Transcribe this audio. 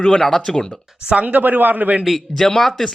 മുഴുവൻ അടച്ചുകൊണ്ട് സംഘപരിവാറിന് വേണ്ടി ജമാഅത്ത്.